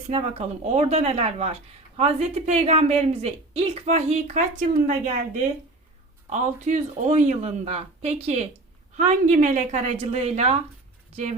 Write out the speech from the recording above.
Bakalım orada neler var. Hazreti Peygamberimize ilk vahiy kaç yılında geldi? 610 yılında. Peki hangi melek aracılığıyla?